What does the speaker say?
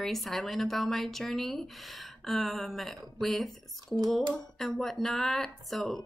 Very silent about my journey with school and whatnot. So